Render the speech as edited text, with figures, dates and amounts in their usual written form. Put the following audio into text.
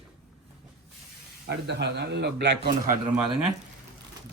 அடுத்த கலர் நல்ல பிளாக் ஒன்று காட்டுற பாருங்க.